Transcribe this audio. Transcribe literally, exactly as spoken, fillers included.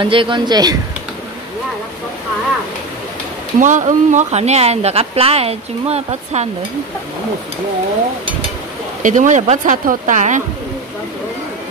Con con gì mua ưm mua khỏi này được áp lại chứ mua bắt chan nữa. Để tôi mua bắt chan thô ta.